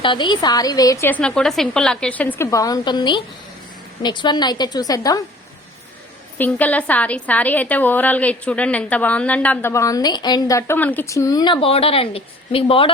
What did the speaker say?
ఈ sorry wear చేసినా కూడా సింపుల్ అకేషన్స్ కి బాగుంటుంది. నెక్స్ట్ వన్ అయితే చూసేద్దాం. Pink colour sorry. Sorry అయితే ఓవరాల్ గా ఇది చూడండి, ఎంత బాగుందంటే అంత బాగుంది. అండ్ that మనకి చిన్న బార్డర్ అండి. మీకు బార్డర్.